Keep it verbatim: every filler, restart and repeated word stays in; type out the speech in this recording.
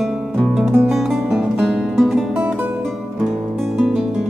(no speech)